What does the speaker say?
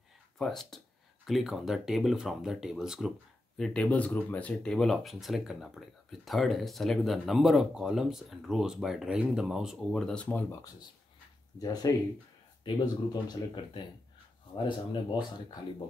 First click on the table from the tables group. फिर tables group में से table option select करना पड़ेगा। फिर थर्ड है select the number of columns and rows by dragging the mouse over the small boxes. जैसे ही tables group हम select करते हैं, हमारे सामने बहुत सारे खाली बॉक्स।